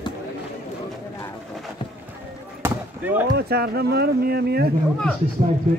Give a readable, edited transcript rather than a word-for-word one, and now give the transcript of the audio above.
ओ 4 number मिया मिया। उत्कृष्ट spike थियो।